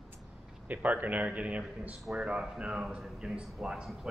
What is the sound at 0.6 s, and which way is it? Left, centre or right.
A man's voice, centre.